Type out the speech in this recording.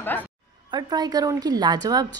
और ट्राई करो उनकी लाजवाब।